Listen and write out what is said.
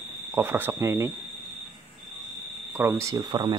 Cover shocknya ini chrome silver.